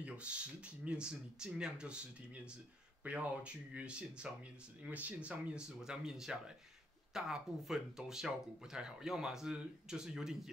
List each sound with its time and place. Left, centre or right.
0.0 s speech: right